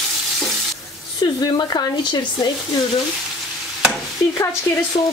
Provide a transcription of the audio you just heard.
Süzdüğüm makarna içerisine ekliyorum. Birkaç kere soğuk